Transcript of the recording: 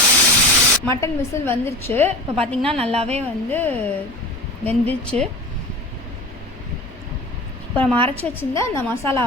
Mutton whistle வந்துருச்சு. இப்போ பார்த்திங்கன்னா நல்லாவே வந்து வெந்துருச்சு. இப்போ நம்ம அரைச்சி வச்சிருந்த அந்த மசாலா.